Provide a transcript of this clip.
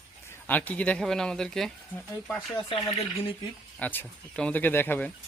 আর কি কি দেখাবেন আমাদেরকে? এই পাশে আছে আমাদের গিনিপিগ। আচ্ছা, একটু আমাদেরকে দেখাবেন।